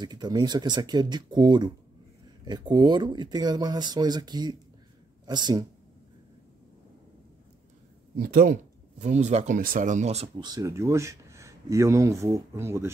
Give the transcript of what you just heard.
Aqui também, só que essa aqui é de couro. É couro e tem as amarrações aqui assim. Então, vamos lá começar a nossa pulseira de hoje. E eu não vou deixar.